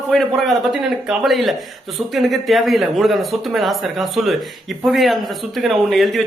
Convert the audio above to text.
போயிட்டு போறாங்க, அதை பத்தி எனக்கு கவலை இல்லை. இந்த சொத்து எனக்கு தேவையில்லை. உனக்கு அந்த சொத்து மேல ஆசை இருக்கா சொல்லு, இப்பவே அந்த சொத்துக்கு நான் உன்னை எழுதி.